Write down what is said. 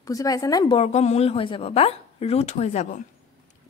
বুজি পাইছানে? বৰ্গমূল হৈ যাব বা ৰুট হৈ যাব।